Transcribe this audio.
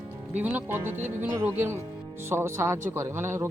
বিভিন্ন পদ্ধতিতে বিভিন্ন রোগের সাহায্য করে, মানে।